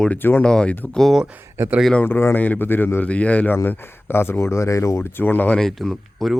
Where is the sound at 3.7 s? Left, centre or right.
Left.